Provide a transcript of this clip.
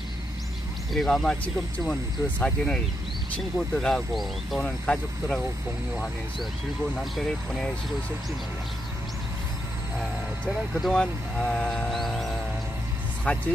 그리고 아마 지금쯤은 그 사진을 친구들하고 또는 가족들하고 공유하면서 즐거운 한때를 보내시고 있을지 몰라요. 저는 그동안 사진